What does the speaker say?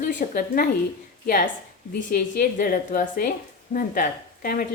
शकत नाही, यास दिशेचे जडत्व असे म्हणतात. काय म्हटलं?